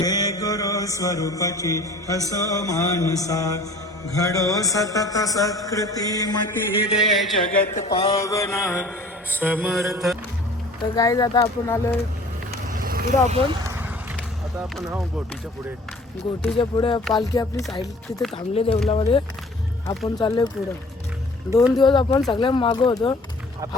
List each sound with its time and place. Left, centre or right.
0.0 s mantra: centre
2.3 s a man's voice: centre
6.9 s mantra: centre
7.4 s a man's voice: left
9.3 s mantra: centre
10.9 s a man's voice: centre
12.7 s vehicle: right
14.6 s mantra: centre
16.6 s a man's voice: centre
19.9 s mantra: centre
20.2 s a man's voice: centre
21.5 s a man's voice: centre